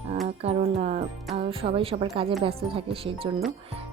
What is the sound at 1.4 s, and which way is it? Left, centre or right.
Speech, right.